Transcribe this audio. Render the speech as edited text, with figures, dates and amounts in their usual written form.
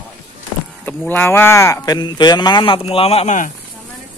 Temulawak, ben doyan mangan mah temulawak mah.